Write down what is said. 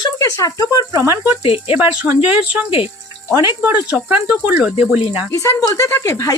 কুসুমকে স্বার্থপর প্রমাণ করতে এবার সঞ্জয়ের সঙ্গে অনেক বড় চক্রান্ত করলো দেবলীনা। ঈশান বলতে থাকে, ভাই।